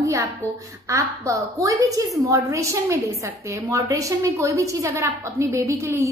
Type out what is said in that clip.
आपको, आप कोई भी चीज मॉडरेशन में दे सकते हैं। मॉडरेशन में कोई भी चीज अगर आप अपनी बेबी के लिए।